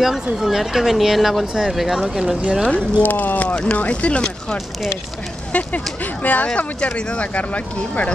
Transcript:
Vamos a enseñar qué venía en la bolsa de regalo que nos dieron. Wow, no, esto es lo mejor que es. Me da hasta mucha risa sacarlo aquí, pero